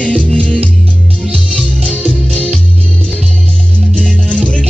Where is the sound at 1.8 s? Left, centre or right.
Right.